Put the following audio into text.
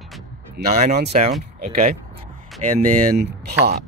9 on sound, okay. And then pop.